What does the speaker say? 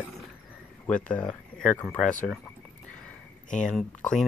With the air compressor and clean.